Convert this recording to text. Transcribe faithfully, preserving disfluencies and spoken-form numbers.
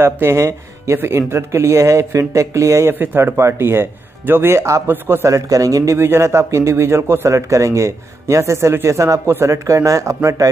आते हैं या फिर इंटर के लिए है, फिनटेक के लिए है या फिर थर्ड पार्टी है, जो भी है आप उसको सेलेक्ट करेंगे। इंडिविजुअल है तो आप इंडिविजुअल को सेलेक्ट करेंगे। यहाँ से सैल्यूटेशन आपको सेलेक्ट करना है, अपना।